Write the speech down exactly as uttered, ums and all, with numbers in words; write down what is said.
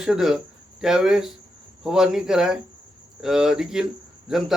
औषधं त्यावेळेस फवारणी कराय देखील जमतात.